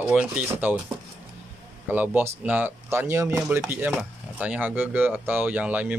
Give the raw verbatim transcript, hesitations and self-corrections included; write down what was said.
Warranty setahun. Kalau bos nak tanya punya boleh P M lah. Tanya harga ke atau yang lain.